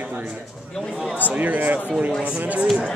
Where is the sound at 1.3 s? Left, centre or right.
Right.